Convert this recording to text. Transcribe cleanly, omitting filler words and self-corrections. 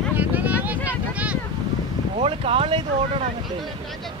ഓള് കാളെയ്ത് ഓടണം അങ്ങോട്ട്.